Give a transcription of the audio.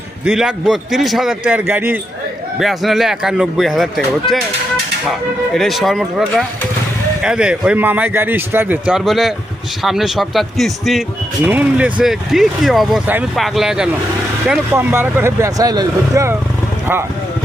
2,32,000 টাকার গাড়ি বেচা হলে 91,000 টাকা, বুঝছে? হ্যাঁ, এটাই সর্বমোট কথা। এদে ওই মামাই গাড়ি স্টার্ট দিচ্ছে, আর বলে সামনে সপ্তাহ কিস্তি নুন লেসে কি কি অবস্থা, আমি পাগলা কেন কেন কম ভাড়া করে বেচাই লাগে, বুঝছো? হ্যাঁ।